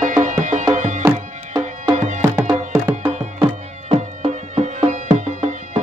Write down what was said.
(no speech)